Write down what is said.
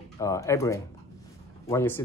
Aibling. When you see